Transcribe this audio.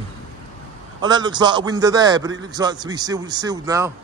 Oh, that looks like a window there, but it looks like to be sealed now.